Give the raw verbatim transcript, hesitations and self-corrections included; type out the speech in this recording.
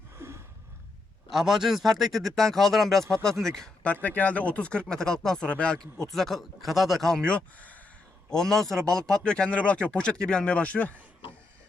Amacımız pertekte dipten kaldıran biraz patlasın dedik. Pertek genelde otuz kırk metre kalktıktan sonra veya otuza kadar da kalmıyor. Ondan sonra balık patlıyor, kendini bırakıyor. Poşet gibi yenmeye başlıyor.